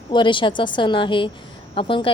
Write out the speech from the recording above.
वर्षाचा सण आहे. आपण काय.